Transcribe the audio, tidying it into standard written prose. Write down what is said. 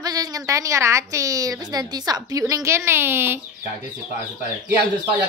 Wis ngenteni karo Acil, wis dadi sok biuk ning kene. Gak iki sitok-sitok ya. Ki anjur sitok ya.